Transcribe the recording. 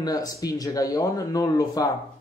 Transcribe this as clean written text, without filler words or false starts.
Spinge Callejon, non lo fa.